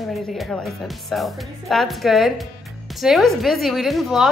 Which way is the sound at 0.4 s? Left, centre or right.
Centre.